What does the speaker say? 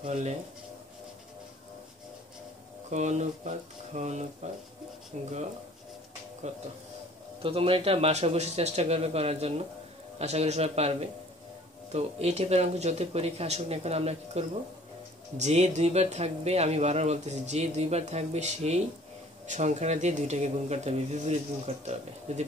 হলে ক অনুপাত খ অনুপাত গ কত? তো তোমরা এটা বাসা বসে চেষ্টা করবে করার জন্য, আশা করি সবাই পারবে। তো এই টাইপের অঙ্ক যত পরীক্ষা আসুক না এখন আমরা কি করব, যে দুইবার থাকবে, আমি বারবার বলতেছি, যে দুইবার থাকবে সেই সংখ্যাটা দিয়ে দুইটাকে গুণ করতে হবে, বিপরীত গুণ করতে হবে। যদি